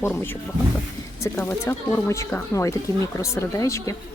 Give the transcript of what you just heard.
Формочок багато. Цікава ця формочка. Ой, такі мікросердечки.